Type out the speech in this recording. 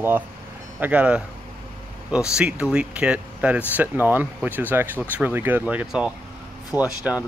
Off. I got a little seat delete kit that it's sitting on, which is actually looks really good. Like it's all flush down to